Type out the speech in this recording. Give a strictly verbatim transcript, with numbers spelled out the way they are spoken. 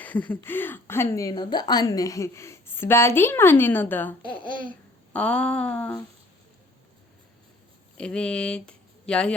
Annenin adı anne. Sibel değil mi annenin adı? Ee, Aa. Evet. Yahya.